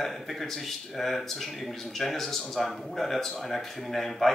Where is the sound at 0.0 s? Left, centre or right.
Centre.